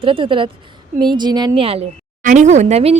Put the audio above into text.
उतरत उतरत मी जिन्यांनी आले. आणि हो, नवीन.